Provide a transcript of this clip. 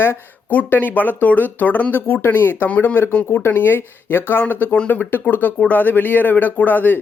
கூட்டணி பலத்தோடு தொடர்ந்து கூட்டணியை, தம்மிடம் இருக்கும் கூட்டணியை எக்காரணத்து கொண்டும் விட்டு கொடுக்கக்கூடாது, வெளியேற விடக்கூடாது.